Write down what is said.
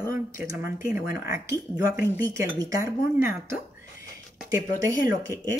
Que lo mantiene. Bueno, aquí yo aprendí que el bicarbonato te protege lo que